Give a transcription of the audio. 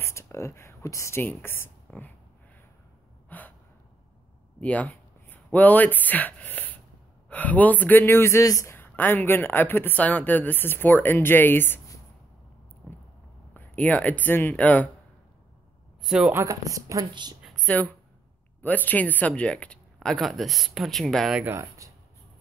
Which stinks. Yeah. Well, the good news is, I put the sign out there. This is for NJ's. Yeah, it's in, so I got this punch, so let's change the subject. I got this punching bag I got.